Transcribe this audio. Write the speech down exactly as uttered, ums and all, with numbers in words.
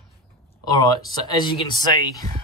All right, so as you can see,